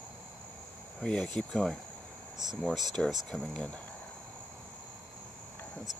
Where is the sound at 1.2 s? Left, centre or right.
Centre.